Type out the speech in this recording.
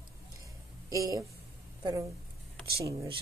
E prontinho.